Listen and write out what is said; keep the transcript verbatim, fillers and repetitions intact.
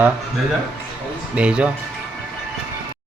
બે હજાર. બેજો.